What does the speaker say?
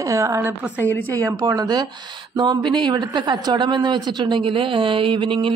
ആണ് ഇപ്പോൾ സെയിൽ ചെയ്യാൻ പോണത്. നോമ്പിന് ഇവിടുത്തെ കച്ചവടം എന്ന് വെച്ചിട്ടുണ്ടെങ്കിൽ ഈവനിങ്ങിൽ.